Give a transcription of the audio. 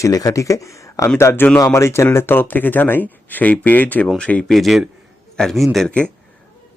লেখাটিকে। আমি তার জন্য আমার এই চ্যানেলের তরফ থেকে জানাই সেই পেজ এবং সেই পেজের অ্যাডমিনদেরকে।